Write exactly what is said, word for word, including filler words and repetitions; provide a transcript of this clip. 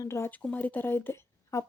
ನಾನು ರಾಜ್ಕುಮಾರಿ ಥರ ಇದ್ದೆ. ಆ.